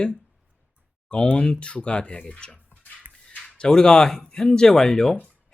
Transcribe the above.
gone to가 돼야겠죠. 자, 우리가 현재 완료.